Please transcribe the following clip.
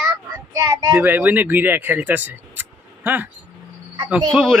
দুই ভাই বোনে ঘুরে খেলতেছে। হ্যাঁ, ফুবু।